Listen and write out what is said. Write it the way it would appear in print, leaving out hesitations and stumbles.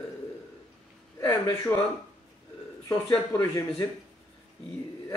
Emre şu an sosyal projemizin.